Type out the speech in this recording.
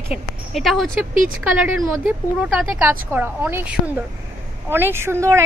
দেখেন এটা হচ্ছে পিচ কালারের মধ্যে পুরোটাতে কাজ করা, অনেক সুন্দর, অনেক সুন্দর।